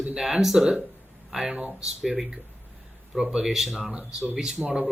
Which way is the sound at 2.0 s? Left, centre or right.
Centre.